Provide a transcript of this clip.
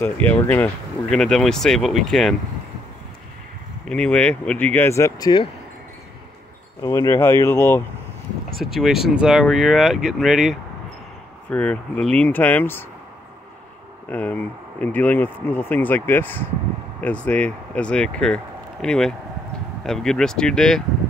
So yeah, we're gonna definitely save what we can. Anyway, what are you guys up to? I wonder how your little situations are where you're at, getting ready for the lean times, and dealing with little things like this as they occur. Anyway, have a good rest of your day.